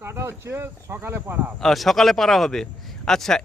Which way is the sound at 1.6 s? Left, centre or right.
Centre.